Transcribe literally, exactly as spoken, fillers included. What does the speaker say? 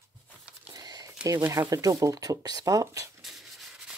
Here we have a double tuck spot.